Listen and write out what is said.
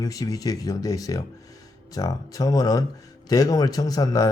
162조에 규정되어 있어요. 자, 처음에는 대금을 청산